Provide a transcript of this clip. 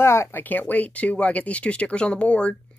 That. I can't wait to get these two stickers on the board.